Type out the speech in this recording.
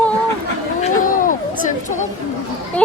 오, 지금 쳐다.